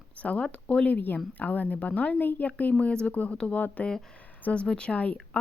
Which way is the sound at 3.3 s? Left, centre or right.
Left.